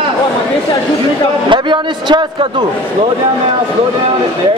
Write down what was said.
Heavy on his chest, Cadu. Slow down now, slow down. There.